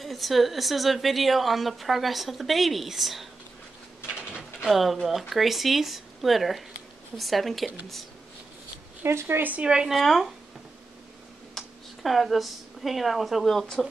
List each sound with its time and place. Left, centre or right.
0.0 s a woman's voice: centre
4.6 s a woman's voice: centre
9.0 s speech: right
9.4 s speech: right
9.7 s speech: centre
9.9 s a woman's voice: centre
11.5 s speech: centre